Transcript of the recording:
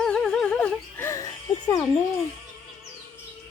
ลูกสาวแม่